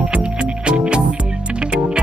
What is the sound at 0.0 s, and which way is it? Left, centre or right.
Music, right.